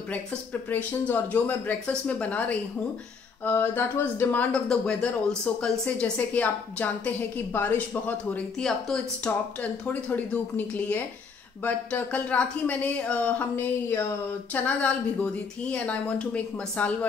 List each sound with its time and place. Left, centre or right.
0.1 s speech: centre
4.6 s speech: centre
8.5 s speech: centre